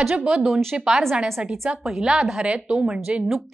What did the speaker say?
भाजप 200 पार जाण्यासाठीचा पहिला आधार आहे तो म्हणजे नुकत्याच.